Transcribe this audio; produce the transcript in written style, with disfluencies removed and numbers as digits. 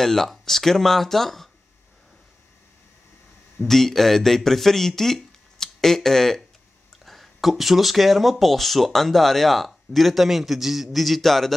Nella schermata dei preferiti e sullo schermo posso andare a direttamente digitare da